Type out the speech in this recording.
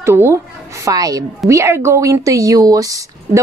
to 5. We are going to use the